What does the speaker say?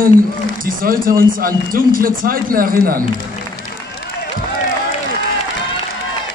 Die sollte uns an dunkle Zeiten erinnern.